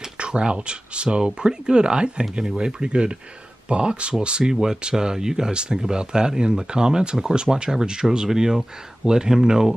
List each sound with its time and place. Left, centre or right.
0.2 s speech: right